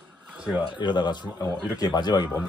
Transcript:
제가 이러다가 이렇게 마지막에 멈.